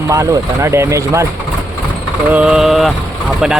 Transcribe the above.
माल होता ना, डॅमेज माल, तर आपण.